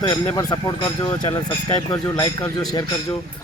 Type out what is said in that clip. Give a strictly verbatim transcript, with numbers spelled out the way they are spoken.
તો એમને પણ સપોર્ટ કરજો, ચેનલ સબસ્ક્રાઈબ કરજો, લાઇક કરજો, શેર કરજો.